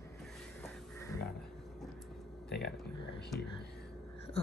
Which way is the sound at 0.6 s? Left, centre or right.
Centre.